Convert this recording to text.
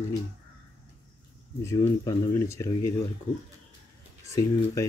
June 19 నుంచి 25 వరకు semi-final.